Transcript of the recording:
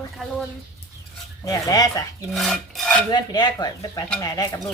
คารุน เนี่ยแหละจ้ะกินอยู่เพื่อนพี่แรกก่อนไปทางไหนได้กับลูก